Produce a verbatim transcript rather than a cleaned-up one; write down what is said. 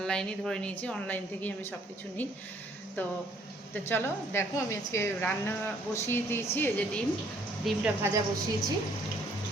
অনলাইনই ধরে নিয়েছি, অনলাইন থেকেই আমি সব কিছু নিই। তো তো চলো দেখো, আমি আজকে রান্না বসিয়ে দিয়েছি। এই যে ডিম, ডিমটা ভাজা বসিয়েছি।